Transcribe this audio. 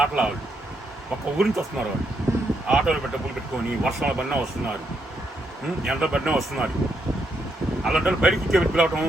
ఆటలు వాళ్ళు ఒక్క ఊరి నుంచి వస్తున్నారు. వాళ్ళు ఆటోలు డబ్బులు పెట్టుకొని వర్షాలు పడినా వస్తున్నారు, ఎండ పడినా వస్తున్నారు. అలాంటి వాళ్ళు బయటకు కూర్చోబెట్టి పిలవటం.